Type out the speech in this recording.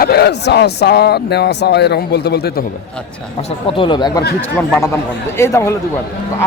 চা নেওয়া চাওয়া এরকম বলতে বলতেই তো হবে। আচ্ছা। আচ্ছা, কত হলে হবে? একবার ফিক্স কোন বাটা দাম কম, এই দাম হলে দিব আমি।